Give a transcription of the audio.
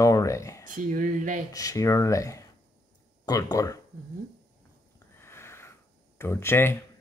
지을래. 지을래. 꿀꿀. Dolce.